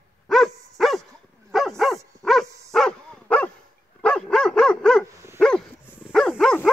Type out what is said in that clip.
(no speech)